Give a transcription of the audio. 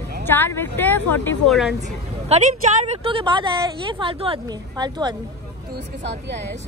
4 विकेटें, 44 run. करीब 4 विकेटों के बाद आया। ये फालतू आदमी है, फालतू आदमी। तू उसके साथ ही आया है।